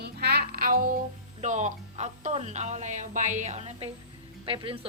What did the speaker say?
พระเอาดอกเอาต้นเอาอะไรเอาใบเอานั้นไปเป็นส่วน